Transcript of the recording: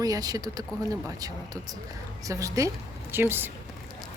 Я ще тут такого не бачила. Тут завжди чимсь.